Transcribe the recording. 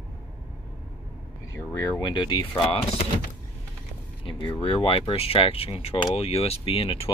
With your rear window defrost. You have your rear wipers, traction control, USB, and a 12.